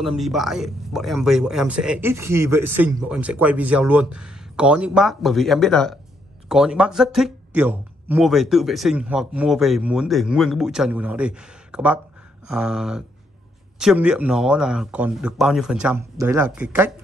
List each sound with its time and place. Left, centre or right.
0.0 s speech: centre